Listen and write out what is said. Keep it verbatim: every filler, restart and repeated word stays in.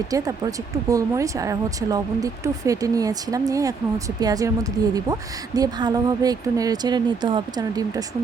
তারপর হচ্ছে একটু গোলমরিচ আর হচ্ছে লবণ দিয়ে একটু ফেটে নিয়েছিলাম, নিয়ে এখন হচ্ছে পেঁয়াজের মধ্যে দিয়ে দিব। দিয়ে ভালোভাবে একটু নেড়ে চেড়ে নিতে হবে যেন ডিমটা সুন্দর।